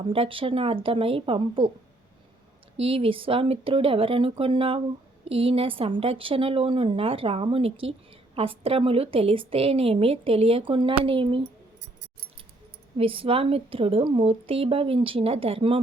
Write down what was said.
సంరక్షణార్థమై పంపు. ఈ విశ్వామిత్రుడెవరనుకొన్నావు? ఈయన సంరక్షణలోనున్న రామునికి అస్త్రములు తెలిస్తేనేమి, తెలియకున్ననేమి? విశ్వామిత్రుడు మూర్తీభవించిన ధర్మము.